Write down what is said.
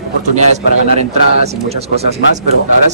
Oportunidades para ganar entradas y muchas cosas más, pero la verdad.